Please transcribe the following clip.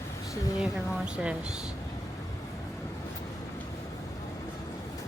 So there, mga sis.